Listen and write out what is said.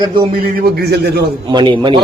মিলিয়ে দিব, গ্রিজেল দিয়ে জোড়া দিব। মানে।